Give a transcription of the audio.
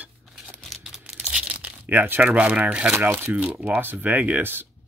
Yeah, Cheddar Bob and I are headed out to Las Vegas.